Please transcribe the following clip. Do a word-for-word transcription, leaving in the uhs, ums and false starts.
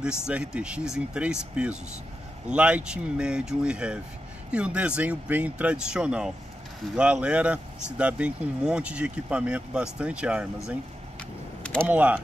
Desses R T X em três pesos: Light, Medium e Heavy. E um desenho bem tradicional. Galera se dá bem com um monte de equipamento, bastante armas, hein? Vamos lá!